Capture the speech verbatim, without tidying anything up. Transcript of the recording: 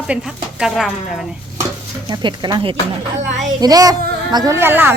เป็นผักกระหลำอะไรแบบนี้ น้าเผ็ดกำลังเห็ดอยู่เนาะ อะไร นี่เด้มาทุเรียนลาว